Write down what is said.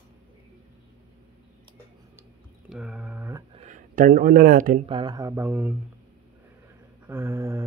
Turn on na natin para habang